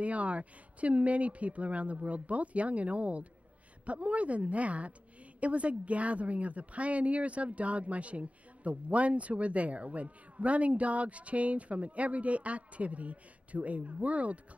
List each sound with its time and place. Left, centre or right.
0.0 s a woman's voice: right